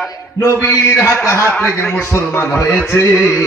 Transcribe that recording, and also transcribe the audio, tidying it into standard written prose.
নবীর হাতে হাত রেখে মুসলমান হয়েছে।